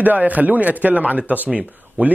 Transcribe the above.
البداية خلوني اتكلم عن التصميم واللي.